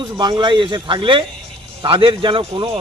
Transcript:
বাংলায় এসে থাকলে তাদের যেন কোনো